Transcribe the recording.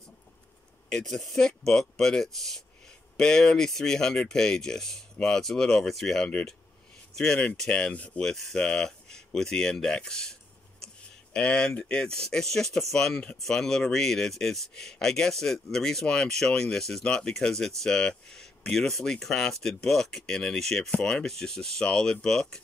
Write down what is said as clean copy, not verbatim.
It's a thick book, but it's barely 300 pages. Well, it's a little over 300, 310 with the index. And it's just a fun, fun little read. It's I guess the reason why I'm showing this is not because it's a beautifully crafted book in any shape or form. It's just a solid book.